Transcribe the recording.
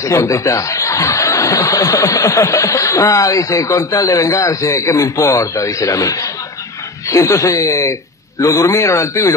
Se contestaba. Ah, dice, con tal de vengarse, ¿qué me importa? Dice la mina. Y entonces lo durmieron al pibe y